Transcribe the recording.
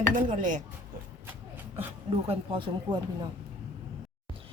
มันก็แหลก อ่ะดูกันพอสมควรพี่น้อง